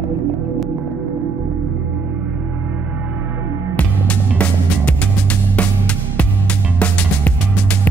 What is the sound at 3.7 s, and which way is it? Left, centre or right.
Music, centre.